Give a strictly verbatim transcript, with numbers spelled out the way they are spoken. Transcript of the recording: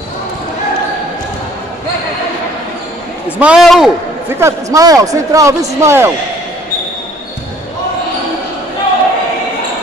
Ismael! Fica, Ismael, central, viu, Ismael?